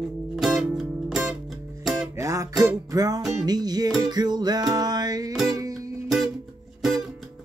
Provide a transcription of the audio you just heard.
Ako pang ni ye kulai.